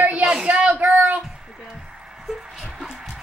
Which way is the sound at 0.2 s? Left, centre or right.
Centre.